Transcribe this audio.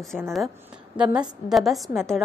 Use ചെയ്യുന്നത്. The best method.